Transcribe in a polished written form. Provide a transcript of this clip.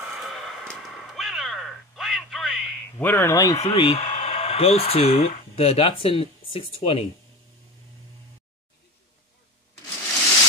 Winner, lane 3. Winner in lane 3 goes to the Datsun 620.